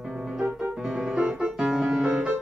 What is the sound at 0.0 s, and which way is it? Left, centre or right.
Music, centre.